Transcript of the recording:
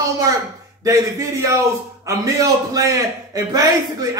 Homework, daily videos, a meal plan, and basically